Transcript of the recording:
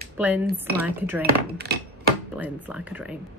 Blends like a dream. Blends like a dream.